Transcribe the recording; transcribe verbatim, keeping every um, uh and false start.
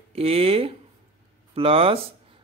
A plus.